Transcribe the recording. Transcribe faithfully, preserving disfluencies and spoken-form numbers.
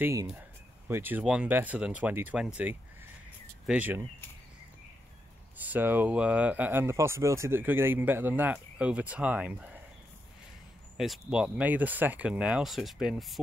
Which is one better than twenty twenty vision. So, uh, and the possibility that it could get even better than that over time. It's, what, May the second now, so it's been four.